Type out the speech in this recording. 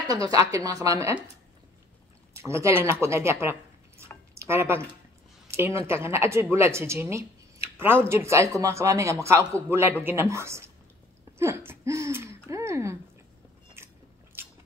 Ito sa akin, mga kamami, eh. Lagay lang nako na diya para bang inon ta nga naa jud bulad si Jenny. Proud jud kaayo ko, mga kamami, nga makaon kog bulad og ginamos.